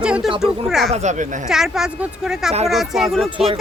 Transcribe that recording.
যেহেতু টুকরা কাটা যাবে না, হ্যাঁ। 4-5 গজ করে কাপড় আছে, এগুলো কি?